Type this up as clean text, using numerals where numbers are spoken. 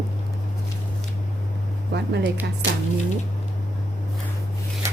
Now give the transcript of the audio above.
วัดมาเลยค่ะ 3 นิ้ว